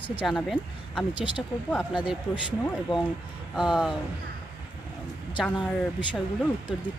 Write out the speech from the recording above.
জানাবেন। আমি চেষ্টা করব আপনাদের প্রশ্ন এবং জানার বিষয়গুলোর উত্তর দিতে।